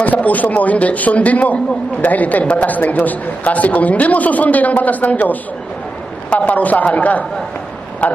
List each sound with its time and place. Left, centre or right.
0.0 s a man's voice: left